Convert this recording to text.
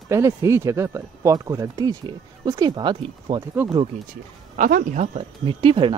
पहले सही जगह पर पॉट को रख दीजिए, उसके बाद ही पौधे को ग्रो कीजिए। अब हम यहाँ पर मिट्टी भरना।